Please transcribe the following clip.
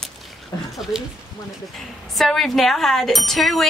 So we've now had 2 weeks.